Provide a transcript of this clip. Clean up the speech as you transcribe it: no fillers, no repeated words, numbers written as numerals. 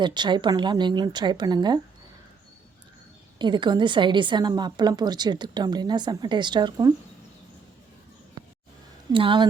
இதை ட்ரை பண்ணலாம். நீங்களும் ட்ரை பண்ணுங்கள். இதுக்கு வந்து சைடிஷாக நம்ம அப்பளம் பொரித்து எடுத்துக்கிட்டோம் அப்படின்னா செம்ம டேஸ்ட்டாக இருக்கும். நான்.